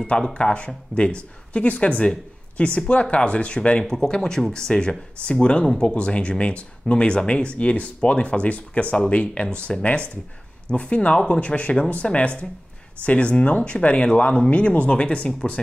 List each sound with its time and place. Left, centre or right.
0.3 s speech: left